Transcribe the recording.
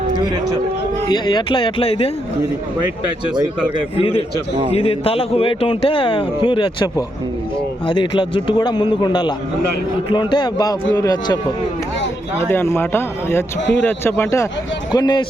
ఎట్లా ఎట్లా ఇది? వైట్ ప్యాచెస్, తలకాయ. ఇది తలకు వెయిట్ ఉంటే ప్యూర్ హెచ్ఎఫ్. అది ఇట్లా జుట్టు కూడా ముందుకు ఉండాల, ఇట్లా ఉంటే బాగా ప్యూర్ హెచ్ఎఫ్ అదే అనమాట. ప్యూర్ హెచ్ఎఫ్ అంటే కొన్ని.